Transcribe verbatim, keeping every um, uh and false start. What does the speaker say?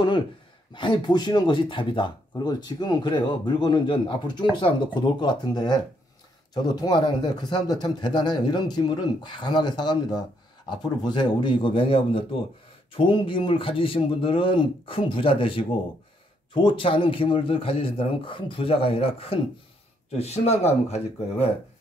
물건을 많이 보시는 것이 답이다. 그리고 지금은 그래요. 물건은 전 앞으로 중국 사람도 곧 올 것 같은데 저도 통화를 하는데 그 사람도 참 대단해요. 이런 기물은 과감하게 사갑니다. 앞으로 보세요. 우리 이거 매니아분들 또 좋은 기물 가지신 분들은 큰 부자 되시고 좋지 않은 기물들 가지신 분들은 큰 부자가 아니라 큰 실망감을 가질 거예요. 왜?